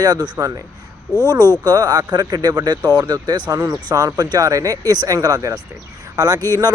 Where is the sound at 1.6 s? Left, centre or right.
Right.